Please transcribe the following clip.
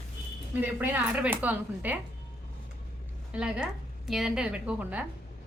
మీరు ఎప్పుడైనా ఆర్డర్ పెట్టుకోవాలనుకుంటే ఇలాగా ఏదంటే అది పెట్టుకోకుండా.